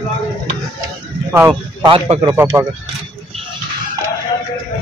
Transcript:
आओ हाथ पकड़ो पापा का।